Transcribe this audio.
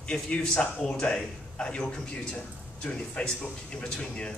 If you've sat all day at your computer doing your Facebook in between your